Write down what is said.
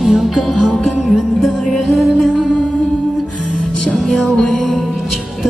要更好更圆的月亮，想要围着。